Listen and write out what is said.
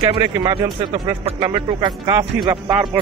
कैमरे के माध्यम से। तो फ्रेंड्स, पटना मेट्रो का काफ़ी रफ्तार बढ़।